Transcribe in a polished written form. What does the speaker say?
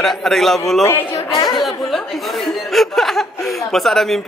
Ada Ilabulo. Saya juga. Ilabulo. Masa ada mimpi?